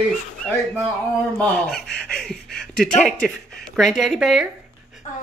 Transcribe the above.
Ate my arm off. Detective Granddaddy Bear?